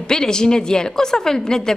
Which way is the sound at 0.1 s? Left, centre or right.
Left.